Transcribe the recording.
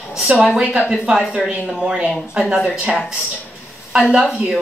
So I wake up at 5:30 in the morning, another text. I love you.